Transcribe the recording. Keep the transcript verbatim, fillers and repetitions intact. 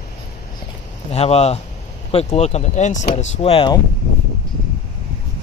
And have a quick look on the inside as well.